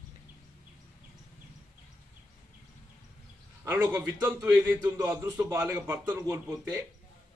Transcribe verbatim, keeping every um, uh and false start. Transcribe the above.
అందులో ఒక వితంతు ఏదైతే ఉందో అదృష్టం బాలేక భర్తను కోల్పోతే.